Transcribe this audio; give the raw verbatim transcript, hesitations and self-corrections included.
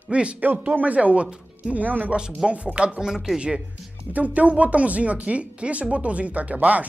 Luiz, eu tô, mas é outro. Não é um negócio bom focado como é no Q G. Então tem um botãozinho aqui, que esse botãozinho que tá aqui abaixo,